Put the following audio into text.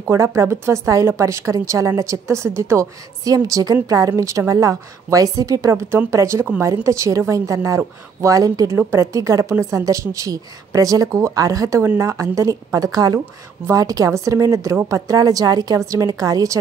కూడా ప్రభుత్వ స్థాయిలో పరిష్కరించాలన్న చిత్తశుద్ధితో సీఎం జగన్ ప్రారంభించడం వల్ల వైసీపీ ప్రభుత్వం ప్రజలకు మరింత చేరువైందన్నారు. వాలంటీర్లు ప్రతి గడపను సందర్శించి ప్రజలకు అర్హత ఉన్న అందని పథకాలు, వాటికి అవసరమైన ధృవపత్రాల జారీకి అవసరమైన కార్యాచరణ.